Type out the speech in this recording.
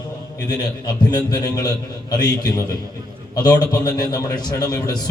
ഇതിന് അഭിനന്ദനങ്ങൾ അറിയിക്കുന്നത്. അതോടൊപ്പം തന്നെ നമ്മുടെ ക്ഷണം ഇവിടെ.